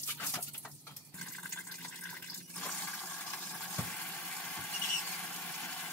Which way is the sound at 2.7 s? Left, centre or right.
Left.